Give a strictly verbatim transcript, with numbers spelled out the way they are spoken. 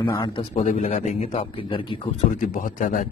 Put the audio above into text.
में आठ दस पौधे भी लगा देंगे तो आपके घर की खूबसूरती बहुत ज्यादा।